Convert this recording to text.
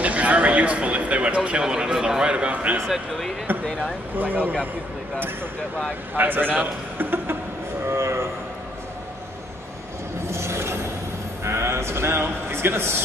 It'd be very useful if they were to kill one another right about now. He said delete it, day 9. Like, oh god, please delete that. I'm so jet lagged. Tired right now. As for now, he's going to